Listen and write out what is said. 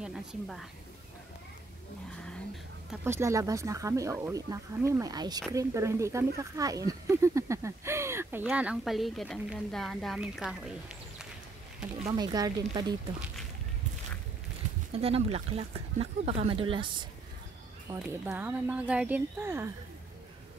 Yan ang simbahan. Yan. Tapos lalabas na kami, uuwi na kami, may ice cream pero hindi kami kakain. Ayan, ang paligid, ang ganda, ang daming kahoy. O, diba, may garden pa dito. Ganda ng bulaklak. Naku, baka madulas. O, diba, may mga garden pa.